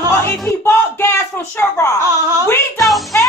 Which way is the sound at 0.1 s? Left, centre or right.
Left.